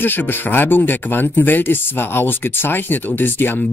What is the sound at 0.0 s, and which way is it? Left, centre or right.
Speech, left.